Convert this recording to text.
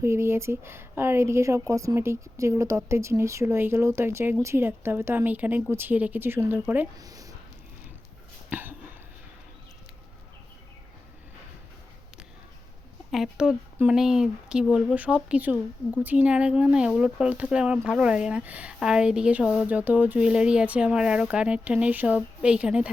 শুয়ে দিয়েছি। আর এদিকে সব কসমেটিক যেগুলো তত্ত্বের জিনিসগুলো, এইগুলোও তো এক জায়গায় গুছিয়ে রাখতে হবে, তো আমি এখানে গুছিয়ে রেখেছি সুন্দর করে। এত মানে কি বলবো, সব কিছু গুছিয়ে না রাখলে না, উলট পালট থাকলে আমার ভালো লাগে না। আর এদিকে যত জুয়েলারি আছে আমার, আরও কানের টানের সব এইখানে।